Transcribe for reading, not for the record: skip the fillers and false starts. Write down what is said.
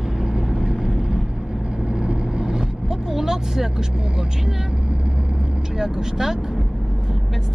Po północy jakoś pół godziny, czy jakoś tak. Więc